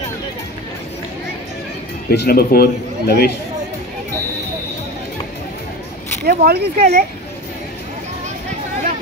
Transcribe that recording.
Pitch number 4 Lavesh. ये ball किसका है?